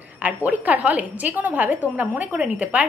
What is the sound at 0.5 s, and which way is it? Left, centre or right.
A woman's voice, right.